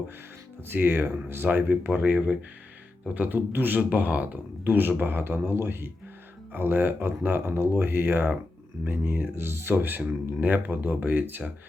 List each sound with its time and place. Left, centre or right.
0.7 s speech: right